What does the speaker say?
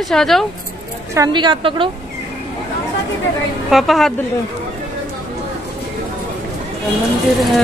आ जाओ, शानवी का हाथ पकड़ो, पापा हाथ धुल रहे हैं। मंदिर है।